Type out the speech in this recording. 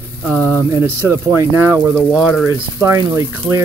And it's to the point now where the water is finally clear.